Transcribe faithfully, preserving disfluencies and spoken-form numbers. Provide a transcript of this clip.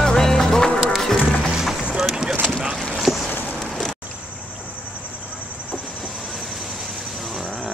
Rainbow too. Starting to get monotonous. All right.